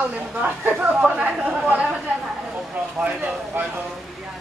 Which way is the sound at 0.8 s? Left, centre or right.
Centre.